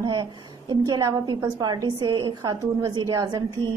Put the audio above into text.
है। इनके अलावा पीपल्स पार्टी से एक खातून वज़ीर आज़म थी।